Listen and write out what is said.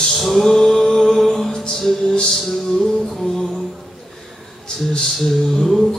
说只是路过，只是路。